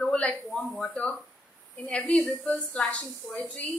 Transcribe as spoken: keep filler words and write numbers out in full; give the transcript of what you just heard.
Flow like warm water, in every ripple splashing poetry.